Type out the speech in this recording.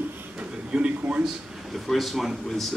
unicorns. The first one was